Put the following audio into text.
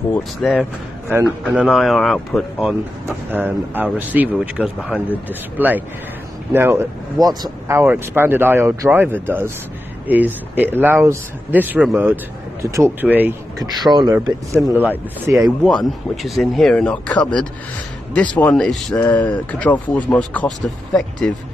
Ports there, and an IR output on our receiver, which goes behind the display. Now, what our expanded IO driver does is it allows this remote to talk to a controller a bit similar like the CA1, which is in here in our cupboard. This one is Control 4's most cost-effective.